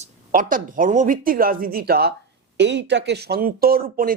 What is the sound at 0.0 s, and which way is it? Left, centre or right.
Speech, right.